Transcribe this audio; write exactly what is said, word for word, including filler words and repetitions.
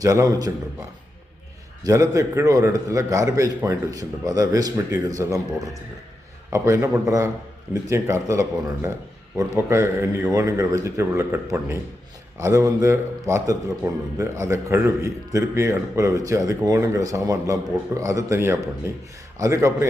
ஜலம் வச்சுட்டுருப்பா. ஜலத்துக்கு கீழே ஒரு இடத்துல கார்பேஜ் பாயிண்ட் வச்சுட்டுருப்பா, அதாவது வேஸ்ட் மெட்டீரியல்ஸ் எல்லாம் போடுறதுக்கு. அப்போ என்ன பண்ணுறா, நித்தியம் கார்த்தால போனோடனே ஒரு பக்கம் இன்றைக்கி வேணுங்கிற வெஜிடபிளை கட் பண்ணி அதை வந்து பாத்திரத்தில் கொண்டு வந்து அதை கழுவி திருப்பி அடுப்பில் வச்சு அதுக்கு வேணுங்கிற சாமான்லாம் போட்டு அதை தனியாக பண்ணி அதுக்கப்புறம்.